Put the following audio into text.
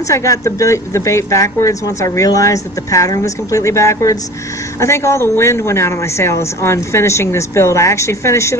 I got the bait backwards, once I realized that the pattern was completely backwards, I think all the wind went out of my sails on finishing this build. I actually finished it.